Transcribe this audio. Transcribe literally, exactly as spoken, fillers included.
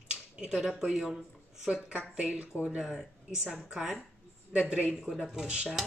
Ito na po yung fruit cocktail ko na isang can. Na-drain ko na po siya.